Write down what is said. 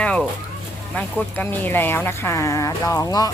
ว มังคุดก็มีแล้วนะคะ รอเงาะ